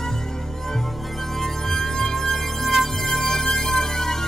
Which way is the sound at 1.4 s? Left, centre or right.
Centre.